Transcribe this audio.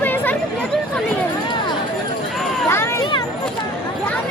పోయేసరికి బెదురుతుంది.